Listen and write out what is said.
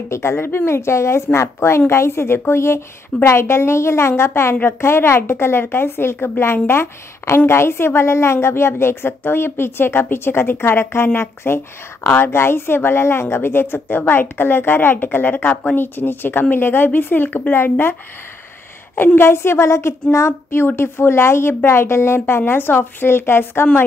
Multi colour भी मिल जाएगा इसमें आपको। एंड गाइस ये देखो, ये ब्राइडल ने ये लहंगा पहन रखा है, रेड कलर का है, सिल्क ब्लेंड है। एंड गाइस ये वाला लहंगा भी आप देख सकते हो, ये पीछे का दिखा रखा है नेक से। और गाइस ये वाला लहंगा भी देख सकते हो, वाइट कलर का, रेड कलर का आपको नीचे नीचे का मिलेगा, ये भी सिल्क ब्लेंड है। एंड गाइस ये वाला कितना ब्यूटीफुल है, ये ब्राइडल ने पहना है, सॉफ्ट सिल्क है इसका।